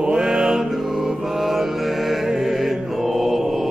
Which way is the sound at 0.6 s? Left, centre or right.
Centre.